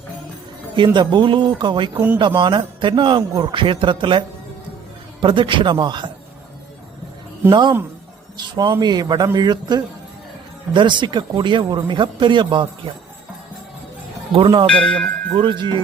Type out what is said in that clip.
இந்த பூலோக வைகுண்டமான தென்னாங்கூர் க்ஷேத்திரத்தில் பிரதட்சிணமாக நாம் சுவாமியை வடம் இழுத்து தரிசிக்கக்கூடிய ஒரு மிகப்பெரிய பாக்கியம். குருநாதரையும் குருஜியையும்.